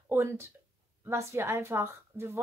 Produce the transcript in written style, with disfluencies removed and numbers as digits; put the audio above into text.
Und was wir einfach, wir